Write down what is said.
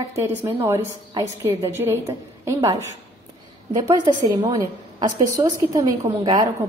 Caracteres menores, à esquerda à direita, embaixo. Depois da cerimônia, as pessoas que também comungaram com o